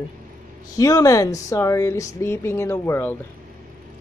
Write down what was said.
Humans are really sleeping in the world.